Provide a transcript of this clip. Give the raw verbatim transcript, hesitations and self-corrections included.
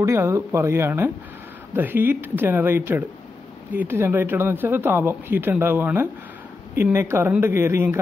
കൂടി അത് പറയുകയാണ്. The heat generated, heat generated എന്ന് വെച്ചാൽ താപം, ഹീറ്റ് ഉണ്ടാവുകയാണ്. In A current carrying.